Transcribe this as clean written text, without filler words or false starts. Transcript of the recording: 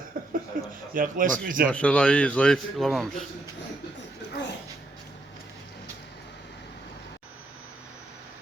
Yaklaşmayacak. Maşallah iyi, zayıflamamış.